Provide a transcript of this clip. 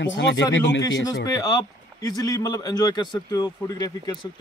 बहुत सारी लोकेशंस पे आप इजीली मतलब एंजॉय कर सकते हो, फोटोग्राफी कर सकते हो।